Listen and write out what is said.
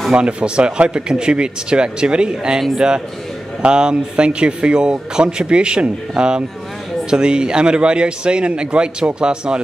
Wonderful. So I hope it contributes to activity, and thank you for your contribution to the amateur radio scene, and a great talk last night.